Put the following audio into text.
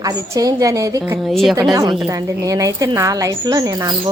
అది చేంజ్ అనేది ఖచ్చితంగా ఉంటుందండి. నేనైతే నా లైఫ్లో నేను అనుభవం.